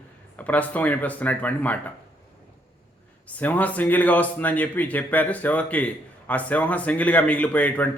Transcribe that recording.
ప్రస్తుతం వినిపిస్తున్నటువంటి మాట. సింహం సింగిల్గా వస్తుందని చెప్పారు. చివరికి ఆ సింహం సింగిల్గా మిగిలిపోయేటువంటి